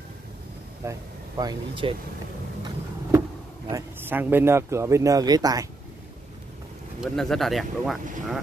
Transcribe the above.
Đây, khoang hành lý trên. Đấy, sang bên cửa bên ghế tài vẫn là rất là đẹp đúng không ạ? Đó.